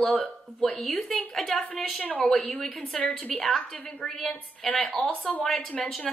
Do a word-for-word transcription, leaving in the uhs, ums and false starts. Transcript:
Below what you think a definition or what you would consider to be active ingredients. And I also wanted to mention